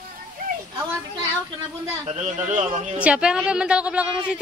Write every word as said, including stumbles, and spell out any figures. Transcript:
Awas, awas kena bunda. Tadi dulu, tadi dulu abangnya. Siapa yang sampai mental ke belakang situ?